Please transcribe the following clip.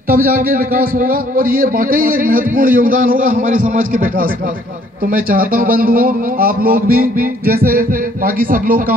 तब जाके विकास होगा और ये वाकई एक महत्वपूर्ण योगदान होगा हमारे समाज के विकास का। तो मैं चाहता हूं बंधुओं, आप लोग भी जैसे बाकी सब लोग।